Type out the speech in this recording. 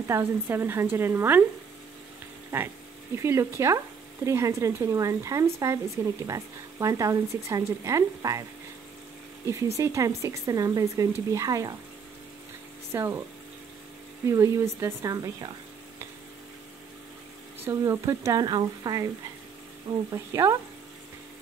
1701. Right, if you look here, 321 times 5 is going to give us 1605. If you say times 6, the number is going to be higher. So we will use this number here. So we will put down our 5 over here.